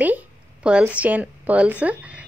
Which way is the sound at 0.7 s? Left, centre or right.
Right.